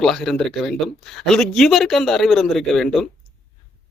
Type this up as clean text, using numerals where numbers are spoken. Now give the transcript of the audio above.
இருந்திருக்க வேண்டும், அல்லது இவருக்கு அந்த அறிவு இருந்திருக்க வேண்டும்.